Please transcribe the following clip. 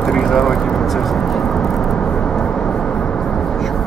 Za hodinu cez nich.